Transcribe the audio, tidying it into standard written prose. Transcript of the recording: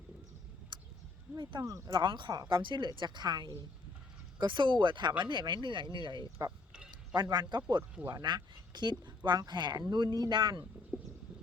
ไม่ต้องร้องขอความช่วยเหลือจากใคร ก็สู้อะถามว่าเหนื่อยไหมเหนื่อยเหนื่อยแบบ วันๆก็ปวดหัวนะ คิดวางแผนนู่นนี่นั่น